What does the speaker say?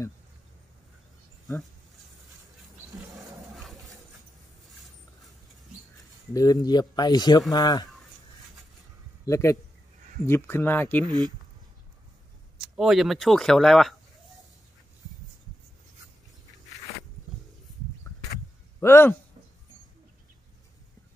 เดินเหยียบไปเหยียบมา แล้วก็หยิบขึ้นมากินอีก โอ้ย อย่ามาโชว์แข้วอะไรวะ เบิ่ง